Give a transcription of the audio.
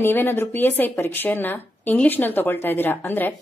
ನೀವೇನಾದ್ರೂ PSI ಪರೀಕ್ಷೆಯನ್ನ English ನಲ್ಲಿ ತಗೊಳ್ತಾ ಇದ್ದೀರಾ ಅಂದ್ರೆ.